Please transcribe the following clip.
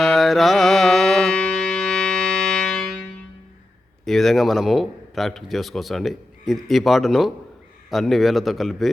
రా. ఈ విధంగా మనము ప్రాక్టీస్ చేసుకోవచ్చు అండి. ఈ పాటను అన్ని వేలతో కలిపి.